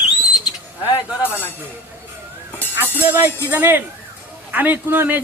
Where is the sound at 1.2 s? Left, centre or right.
Left.